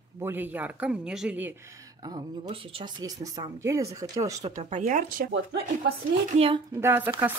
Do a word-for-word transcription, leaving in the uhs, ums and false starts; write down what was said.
более ярком, нежели у него сейчас есть на самом деле. Захотелось что-то поярче. Вот. Ну и последнее, да, заказ.